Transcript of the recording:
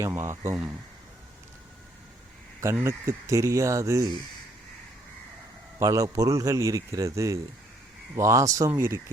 ஆகும். கண்ணுக்கு தெரியாது பல பொருள்கள் இருக்கிறது, வாசம் இருக்கிறது.